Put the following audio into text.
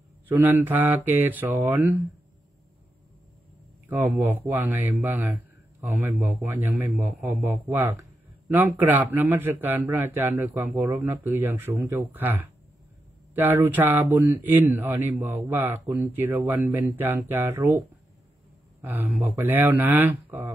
สุนันทาเกศร ก็บอกว่าไงบ้างอ่ะอ๋อไม่บอกว่ายังไม่บอกอ๋อบอกว่า น้อมกราบนมัสการพระอาจารย์ด้วยความเคารพนับถืออย่างสูงเจ้าค่ะ จารุชาบุญอินอ๋อนี่บอกว่าคุณจิรวรรณเบญจางจารุ บอกไปแล้วนะก็